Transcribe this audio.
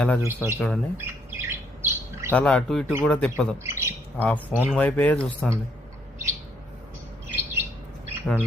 ఎలా చూస్తారు చూడండి. తల అటు ఇటు కూడా తిప్పదు, ఆ ఫోన్ వైపే చూస్తుంది. చూడండి.